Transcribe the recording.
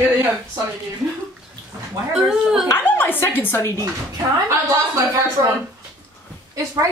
Yeah, Sunny D. Why are there so I'm on my second Sunny D. Can I lost my first one. It's right.